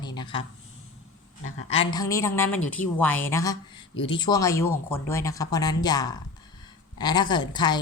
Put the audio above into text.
นี่นะคะ อันทั้งนี้ทั้งนั้นมันอยู่ที่วัยนะคะ อยู่ที่ช่วงอายุของคนด้วยนะคะ เพราะนั้นอย่า ถ้าเกิดใคร